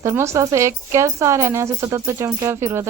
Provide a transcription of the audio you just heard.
तर मस्त असं एकाच साऱ्याने असं सतत चमचा फिरवत.